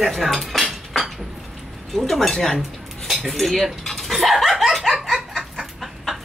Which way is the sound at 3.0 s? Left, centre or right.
Centre.